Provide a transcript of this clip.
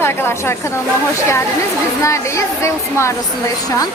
Arkadaşlar, kanalıma hoş geldiniz. Biz neredeyiz? Zeus mağarasındayız şu an.